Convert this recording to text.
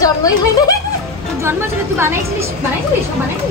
জন্মই হয়নি। তোর জন্ম ছিল, তুই বানাইছিলিস? বানাইছিলিস? বানাইছিলিস?